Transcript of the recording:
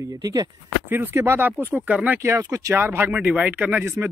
ठीक है। फिर उसके बाद आपको उसको करना क्या है, उसको 4 भाग में डिवाइड करना है, जिसमें।